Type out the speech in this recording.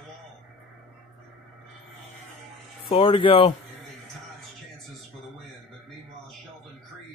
4 to go. Chances for the win, but meanwhile Sheldon Creed.